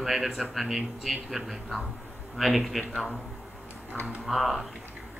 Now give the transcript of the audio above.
मैं इधर से अपना नेम चेंज कर लेता हूँ, मैं लिख लेता हूँ अम्मार।